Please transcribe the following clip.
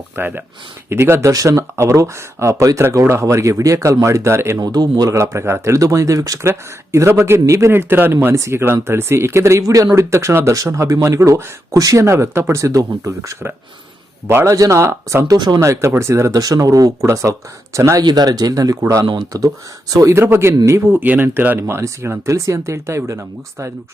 ಹೋಗ್ತಾ ಇದೆ. ಇದೀಗ ದರ್ಶನ್ ಅವರು ಪವಿತ್ರ ಗೌಡ ಅವರಿಗೆ ವಿಡಿಯೋ ಕಾಲ್ ಮಾಡಿದ್ದಾರೆ ಎನ್ನುವುದು ಮೂಲಗಳ ಪ್ರಕಾರ ತಿಳಿದು ಬಂದಿದೆ ವೀಕ್ಷಕರೇ. ಇದರ ಬಗ್ಗೆ ನೀವೇನ್ ಹೇಳ್ತೀರಾ? ನಿಮ್ಮ ಅನಿಸಿಕೆಗಳನ್ನು ತಿಳಿಸಿ. ಏಕೆಂದರೆ ಈ ವಿಡಿಯೋ ನೋಡಿದ ತಕ್ಷಣ ದರ್ಶನ್ ಅಭಿಮಾನಿಗಳು ಖುಷಿಯನ್ನ ವ್ಯಕ್ತಪಡಿಸಿದ್ದು ಉಂಟು ವೀಕ್ಷಕರೇ. ಬಹಳ ಜನ ಸಂತೋಷವನ್ನ ವ್ಯಕ್ತಪಡಿಸಿದ್ದಾರೆ, ದರ್ಶನ್ ಅವರು ಕೂಡ ಚೆನ್ನಾಗಿದ್ದಾರೆ ಜೈಲಿನಲ್ಲಿ ಕೂಡ ಅನ್ನುವಂಥದ್ದು. ಸೊ ಇದರ ಬಗ್ಗೆ ನೀವು ಏನಂತೀರಾ? ನಿಮ್ಮ ಅನಿಸಿಕೆಗಳನ್ನು ತಿಳಿಸಿ ಅಂತ ಹೇಳ್ತಾ ಈ ವಿಡಿಯೋನ ಮುಗಿಸ್ತಾ ಇದ್ದೀನಿ.